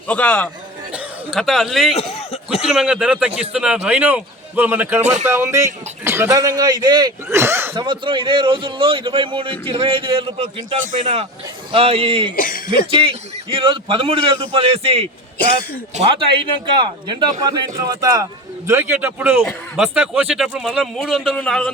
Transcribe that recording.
ఒక కథ అల్లి కృత్రిమంగా ధర తగ్గిస్తున్న వైనం ఇవాళ మనకు కనబడతా ఉంది. ప్రధానంగా ఇదే సంవత్సరం ఇదే రోజుల్లో 23 నుంచి 25 వేల రూపాయల క్వింటాల్ పైన ఈ మిర్చి ఈ రోజు 13,000 రూపాయలు వేసి పాట అయినాక జెండా పాట అయిన తర్వాత దోకేటప్పుడు బస్తా కోసేటప్పుడు మళ్ళీ 300 400.